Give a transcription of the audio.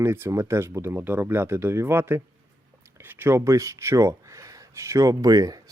Ми теж будемо доробляти, довівати. Щоби що? Щоби.